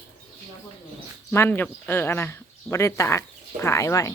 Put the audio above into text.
มันกับอันน่ะ บ่ได้ตากผายไว้